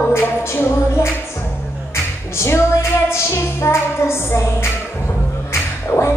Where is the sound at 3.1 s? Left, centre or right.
Left.